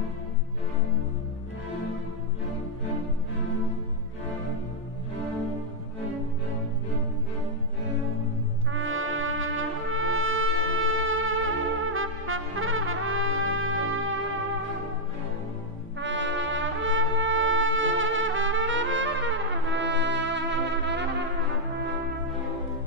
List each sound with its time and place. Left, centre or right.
8.7 s brass instrument: right
16.0 s music: right